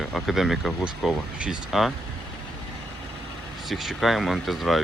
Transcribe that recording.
Академіка Глушкова 6А. Всіх чекаємо на тест-драйв.